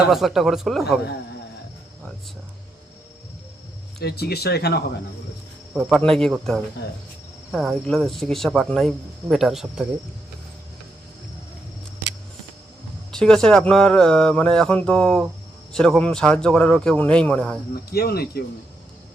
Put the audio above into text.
5 লাখ টাকা খরচ করলে হবে। হ্যাঁ। আচ্ছা। এই চিকিৎসা এখানে হবে না বলেছে। ও, পাটনায় গিয়ে করতে হবে। হ্যাঁ। হ্যাঁ, এগুলো চিকিৎসা পাটনাই বেটার সব থেকে। ঠিক আছে, আপনার মানে এখন তো সেরকম সাহায্য করারও কেউ নেই মনে হয়। না, কেউ নেই, কেউ নেই।